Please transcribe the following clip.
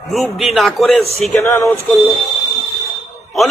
Group D না করে C কেন অ্যানাউন্স করলো?